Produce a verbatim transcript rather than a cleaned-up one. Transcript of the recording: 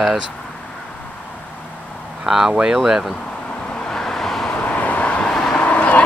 Guys, Highway eleven.